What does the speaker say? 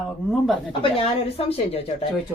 ഒന്നും പറഞ്ഞിട്ടില്ല. അപ്പൊ ഞാനൊരു സംശയം ചോദിച്ചോട്ടെ? ചോദിച്ചോ.